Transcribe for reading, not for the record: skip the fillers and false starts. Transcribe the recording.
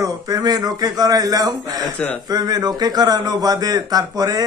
Payment ওকে করাইলাম। আচ্ছা। Payment ওকে করানো বাদে তারপরে।